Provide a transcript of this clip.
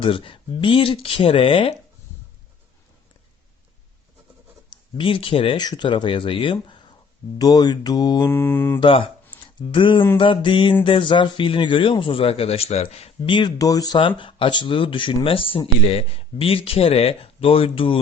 Bir kere, bir kere şu tarafa yazayım. Doyduğunda. Dığında, diğinde zarf fiilini görüyor musunuz arkadaşlar? Bir doysan açlığı düşünmezsin ile bir kere doyduğunda.